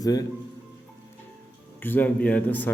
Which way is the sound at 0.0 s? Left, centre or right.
Centre.